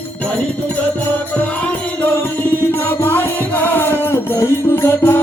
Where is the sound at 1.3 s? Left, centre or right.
Centre.